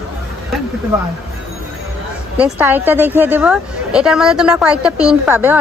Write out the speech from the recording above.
Next আরেকটা দেখিয়ে দেবো। এটার মধ্যে তোমরা কয়েকটা প্রিন্ট পাবে।